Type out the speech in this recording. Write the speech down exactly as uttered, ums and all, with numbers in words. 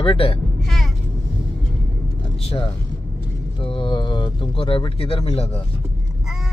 Rabbit है? हाँ। अच्छा, तो तुमको रैबिट किधर मिला था?